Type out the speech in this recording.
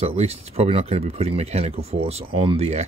So at least it's probably not going to be putting mechanical force on the